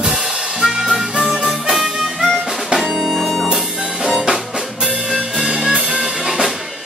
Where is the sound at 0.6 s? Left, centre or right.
Centre.